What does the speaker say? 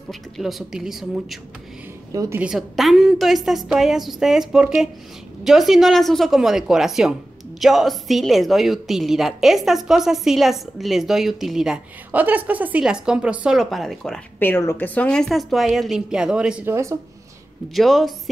Porque los utilizo mucho. Yo utilizo tanto estas toallas, ustedes, porque yo sí no las uso como decoración. Yo sí les doy utilidad. Estas cosas sí les doy utilidad. Otras cosas sí las compro solo para decorar. Pero lo que son estas toallas, limpiadores y todo eso, yo sí.